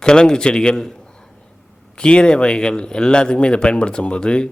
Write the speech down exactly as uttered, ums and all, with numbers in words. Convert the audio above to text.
கிழங்கு செடிகள், கீரை வகைகள் எல்லாத்துக்குமே இதை பயன்படுத்தும் போது.